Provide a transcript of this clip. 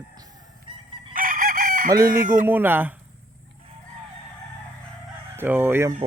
Maliligo muna. So, ayan po.